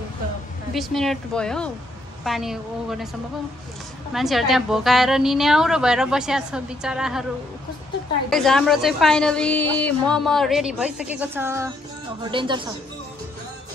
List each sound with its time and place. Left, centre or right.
0.7 s a woman's voice: centre
4.1 s a woman's voice: centre
8.3 s a woman's voice: centre